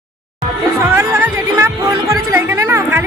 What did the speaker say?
সকাল সকাল জেঠিমা ফোন করেছিল, এখানে না কালী।